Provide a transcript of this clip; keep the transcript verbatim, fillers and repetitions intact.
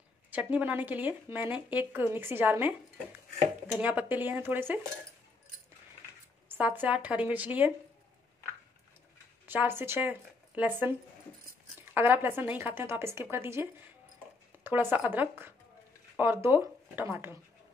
चटनी बनाने के लिए मैंने एक मिक्सी जार में धनिया पत्ते लिए हैं थोड़े से, सात से आठ हरी मिर्च लिए, चार से छः लहसुन। अगर आप लहसुन नहीं खाते हैं तो आप स्किप कर दीजिए। थोड़ा सा अदरक और दो टमाटर।